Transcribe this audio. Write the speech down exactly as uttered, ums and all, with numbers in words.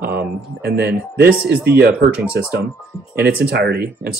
Um, and then this is the uh, perching system in its entirety. And